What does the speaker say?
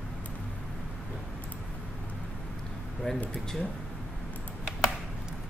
Run the picture.